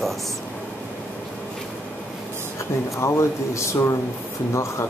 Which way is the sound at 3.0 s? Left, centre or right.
Left.